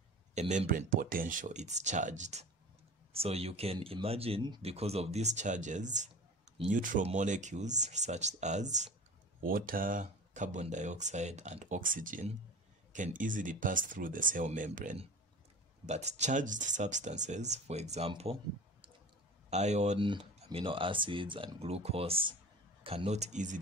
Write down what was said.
A membrane potential, it's charged. So you can imagine, because of these charges, neutral molecules such as water, carbon dioxide, and oxygen can easily pass through the cell membrane. But charged substances, for example, iron, amino acids, and glucose, cannot easily